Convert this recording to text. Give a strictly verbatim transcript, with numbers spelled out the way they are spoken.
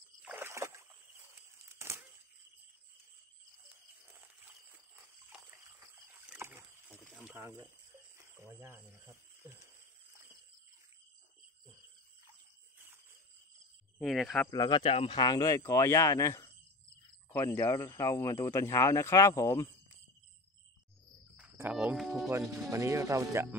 ผมก็จะอำพรางด้วย กอหญ้าเนี่ยนะครับ นี่นะครับเราก็จะอำพรางด้วยกอหญ้านะ คนเดี๋ยวเรามาดูตอนเช้านะครับผม ครับผมทุกคนวันนี้เราจะ